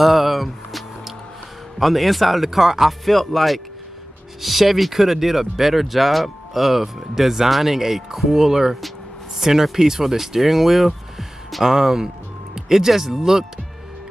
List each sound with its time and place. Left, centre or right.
0.0 s music: centre
1.8 s speech: centre
3.1 s speech: centre